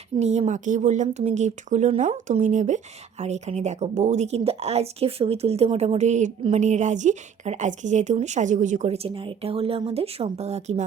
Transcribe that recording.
নিয়ে মাকেই বললাম তুমি গিফটগুলো নাও, তুমি নেবে। আর এখানে দেখো বৌদি কিন্তু আজকে ছবি তুলতে মোটামুটি মানে রাজি, কারণ আজকে যেহেতু উনি সাজুগুজু করেছেন। আর এটা হলো আমাদের শম্পা কাকিমা।